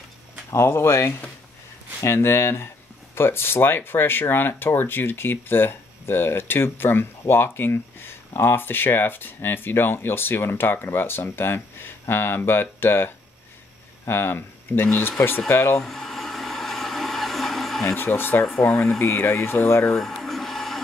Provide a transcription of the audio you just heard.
All the way, and then put slight pressure on it towards you to keep the tube from walking off the shaft. And if you don't, you'll see what I'm talking about sometime. Then you just push the pedal and she'll start forming the bead. I usually let her